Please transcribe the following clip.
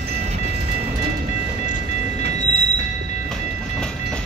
(no speech)